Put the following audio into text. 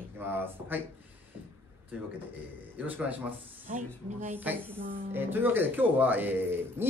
いきます。はい。というわけで、よろしくお願いします。はい、お願いいたします。というわけで今日は、